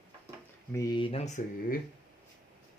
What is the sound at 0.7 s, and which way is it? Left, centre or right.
Speech, centre.